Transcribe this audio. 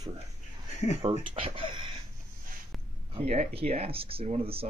For hurt. He asks in one of the songs.